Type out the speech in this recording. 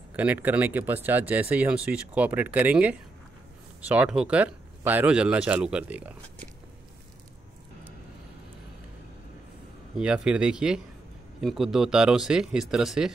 Connect करने के पश्चात जैसे ही हम स्विच को ऑपरेट करेंगे, शॉर्ट होकर पायरो जलना चालू कर देगा। या फिर देखिए, इनको दो तारों से इस तरह से।